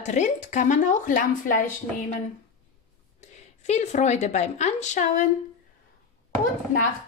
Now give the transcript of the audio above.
Rind kann man auch Lammfleisch nehmen. Viel Freude beim Anschauen und nach.